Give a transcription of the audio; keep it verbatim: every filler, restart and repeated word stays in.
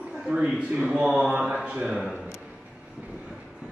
Three, two, one, action.